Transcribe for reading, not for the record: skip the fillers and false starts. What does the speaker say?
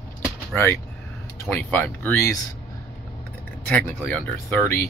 Right, 25 degrees, technically under 30.